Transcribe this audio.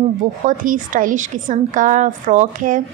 बहुत ही स्टाइलिश किस्म का फ़्रॉक है।